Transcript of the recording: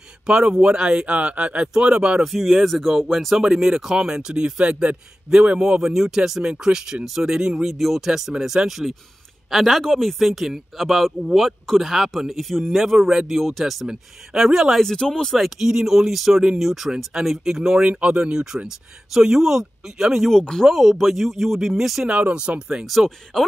Part of what I thought about a few years ago when somebody made a comment to the effect that they were more of a New Testament Christian, so they didn't read the Old Testament essentially. And that got me thinking about what could happen if you never read the Old Testament. And I realized it's almost like eating only certain nutrients and ignoring other nutrients. So you will grow, but you will be missing out on something. So I want